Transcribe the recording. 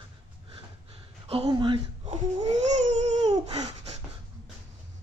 Oh my.